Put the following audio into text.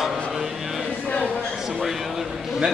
Some of the other.